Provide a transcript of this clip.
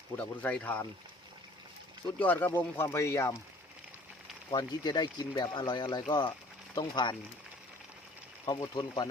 ผู้ดับผลใส่ทาน สุดยอดครับผมความพยายาม ก่อนที่จะได้กินแบบอร่อยอร่อยก็ต้องผ่าน ความอดทนก่อน